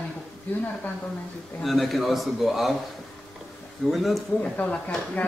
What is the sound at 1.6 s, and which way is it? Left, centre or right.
A man's voice, centre.